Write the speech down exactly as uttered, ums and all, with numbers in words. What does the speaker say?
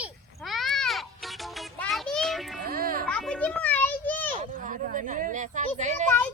હા દાદી, બાપુજી, હું આવી ગઈ. હારું, હારું બેટા. નેસા જઈને.